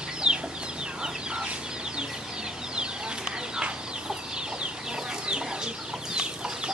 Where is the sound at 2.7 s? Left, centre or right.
Right.